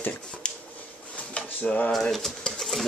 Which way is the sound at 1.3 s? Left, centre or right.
Left.